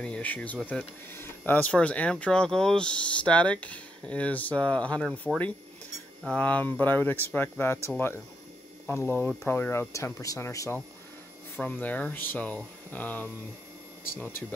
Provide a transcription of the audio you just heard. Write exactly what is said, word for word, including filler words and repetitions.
Any issues with it. Uh, as far as amp draw goes, static is uh, a hundred forty, um, but I would expect that to let unload probably around ten percent or so from there, so um, it's not too bad.